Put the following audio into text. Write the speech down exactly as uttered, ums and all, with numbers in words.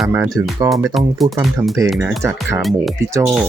มาถึงก็ไม่ต้องพูดพร่ำทำเพลงนะ จัดขาหมูพี่โจ้